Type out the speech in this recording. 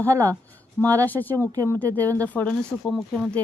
महाराष्ट्राचे मुख्यमंत्री देवेंद्र फडणवीस, उपमुख्यमंत्री.